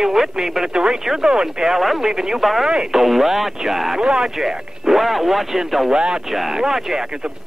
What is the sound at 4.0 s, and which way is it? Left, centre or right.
Speech, right.